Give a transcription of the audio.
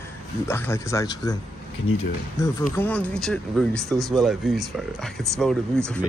You act like it's actually them. Can you do it? No, bro, come on, bro, you still smell like booze, bro. I can smell the booze off.